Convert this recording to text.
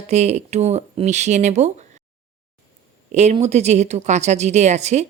একটু মিশিয়ে নেব। এর মধ্যে যেহেতু কাঁচা জিরে আছে।